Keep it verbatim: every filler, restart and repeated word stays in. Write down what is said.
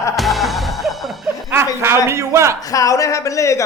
อ่ะข่าวมีอยู่ว่า ข่าวนะฮะเป็นเรื่อง